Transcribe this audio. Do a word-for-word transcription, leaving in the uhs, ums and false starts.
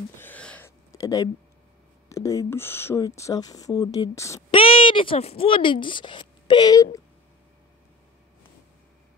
And I'm, and I'm sure it's a phone in Spain. It's a phone in Spain.